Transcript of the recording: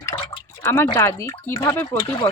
আমার দাদি কিভাবে প্রতি।